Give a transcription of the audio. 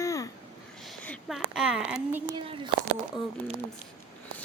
มาอันนี้นะคือขอ